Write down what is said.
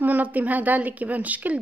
المنظم هذا اللي كيبان الشكل.